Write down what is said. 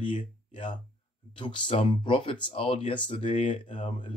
Yeah, took some profits out yesterday, a